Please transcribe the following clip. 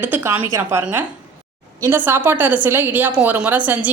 எடுத்து காமிக்கிறேன் பாருங்கள். இந்த சாப்பாட்டு அரிசியில் இடியாப்பம் ஒரு முறை செஞ்சு.